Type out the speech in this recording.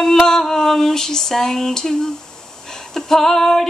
Mom, she sang to the party.